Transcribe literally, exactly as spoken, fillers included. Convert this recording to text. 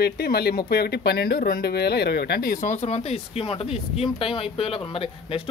పెట్టి మళ్ళీ ముప్పై ఒకటి పన్నెండు రెండు వేల ఇరవై ఒకటి అంటే ఈ సంవత్సరం అంతా ఈ స్కీమ్ ఉంటుంది. ఈ స్కీమ్ టైం అయిపోయే లోపల మరి నెక్స్ట్.